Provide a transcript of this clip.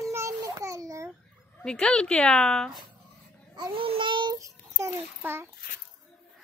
निकल गया। अभी नहीं चल पा।